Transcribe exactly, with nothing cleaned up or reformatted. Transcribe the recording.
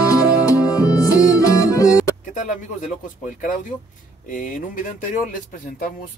Sin mentir. ¿Qué tal, amigos de Locos por el Car Audio? Eh, en un video anterior les presentamos